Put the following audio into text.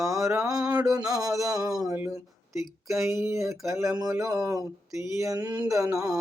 తారాడు నాదాలు Tikkayya కలములో తీయందనా.